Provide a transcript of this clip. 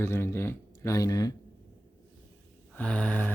되는데 라인을. 아.